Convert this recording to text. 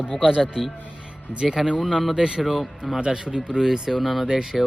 বোকা জাতি, যেখানে অন্যান্য দেশেরও মাজার শরীফ রয়েছে, অন্যান্য দেশেও।